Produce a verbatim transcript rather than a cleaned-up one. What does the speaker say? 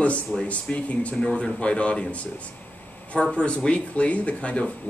Speaking to northern white audiences. Harper's Weekly, the kind of